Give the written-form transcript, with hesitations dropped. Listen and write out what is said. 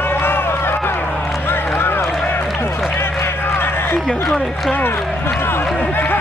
Minchia, ancora è cauru.